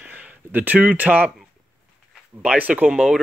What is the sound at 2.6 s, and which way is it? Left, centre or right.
Speech, right.